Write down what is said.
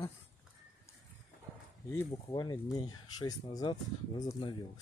И буквально дней 6 назад возобновилась.